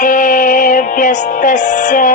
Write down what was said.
तेभ्यस्तस्य।